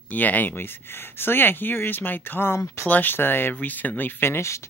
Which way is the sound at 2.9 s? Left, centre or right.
Left.